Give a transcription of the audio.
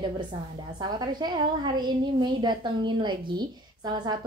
Bersama Anda, sahabat RCL, hari ini Mei datengin lagi salah satu